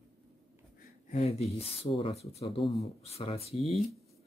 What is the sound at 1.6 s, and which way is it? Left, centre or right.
Speech, left.